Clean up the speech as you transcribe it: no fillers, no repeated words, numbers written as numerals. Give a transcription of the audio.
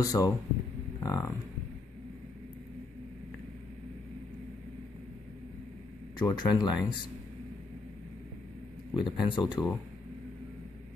Also draw trend lines with the pencil tool.